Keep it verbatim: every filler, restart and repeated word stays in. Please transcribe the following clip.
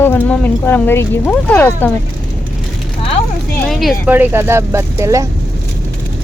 રોહન મમ્મીને કોરમ કરી ગયું. શું કરો છો તમે? માંડ્યું પડીકા દાબ બાદ તે લે.